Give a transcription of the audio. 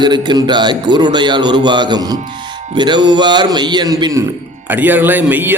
இருக்கின்றாய். கூருடையால் உருவாகும் விரவுவார் மெய்யன்பின் அடியார்களை மெய்.